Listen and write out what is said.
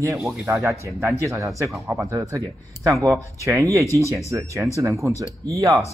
今天我给大家简单介绍一下这款滑板车的特点。这样全液晶显示，全智能控制，1、2、